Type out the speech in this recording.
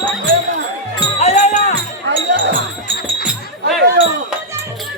ஐயா. ஐயோ.